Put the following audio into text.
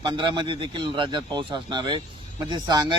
15मध्ये देखील राज्यात पाऊस असणार आहे. म्हणजे सांगायचं.